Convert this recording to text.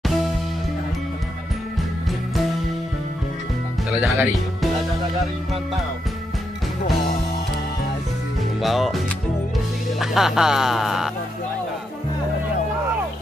Jelajah Nagari. Jelajah Nagari mantap. Wah, asik. Membawa.